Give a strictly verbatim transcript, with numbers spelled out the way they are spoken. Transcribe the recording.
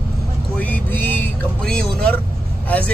कोई भी company owner as.